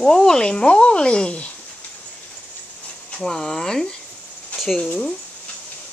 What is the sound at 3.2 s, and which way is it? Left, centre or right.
Speech, centre.